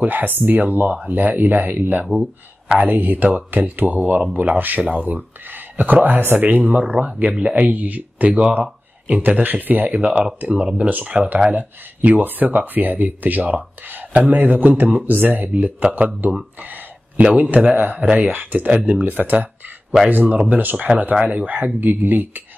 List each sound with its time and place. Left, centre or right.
0.0 s speech: right
10.0 s speech: centre; by 15.5 s right
15.5 s speech: right
16.2 s speech: right
16.5 s a sound: right
17.2 s speech: right
18.7 s speech: right
19.0 s speech: right
20.7 s speech: centre
21.3 s speech: right
21.7 s speech: right